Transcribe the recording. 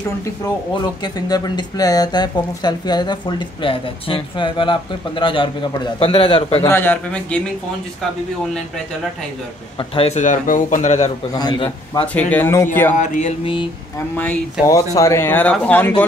20 Pro all okay, fingerprint display आ जाता है, popup selfie आ जाता है, फुल डिस्प्ले आ जाता है। 6 वाला आपको 15,000 रुपये का पड़ जाता है। 15,000 रुपये का। 15,000 रुपये में गेमिंग फोन, जिसका अभी भी ऑनलाइन प्राइस चल रहा है 28,000 रुपये। 28,000 रुपये, वो 15,000 रुपये का मिल रहा है। ठीक है, नोकिया, रियलमी, MI, बहुत सारे हैं यार। आप ऑन कॉल।